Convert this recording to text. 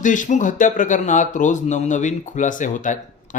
देशमुख हत्या प्रकरणात रोज नवनवीन खुलासे होत आहेत.